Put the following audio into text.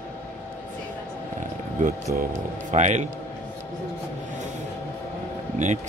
Go to file. Next.